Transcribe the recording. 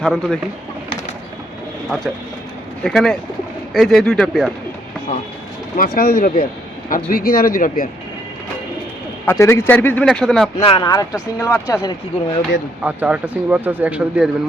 ধারণ তো দেখি। আচ্ছা, এখানে এই যে এই দুইটা পেয়ার। হ্যাঁ, মাঝখানে দুটো পেয়ার আর দুই কিনারে দুটো পেয়ার। আচ্ছা, এটা কি 4 পিস দিবেন একসাথে না? না না, আর একটা সিঙ্গেল বাচ্চা আছে, এটা কি করবো, এটা দিয়ে দিন। আচ্ছা, আর একটা সিঙ্গেল বাচ্চা আছে, একসাথে দিয়ে দিবেন।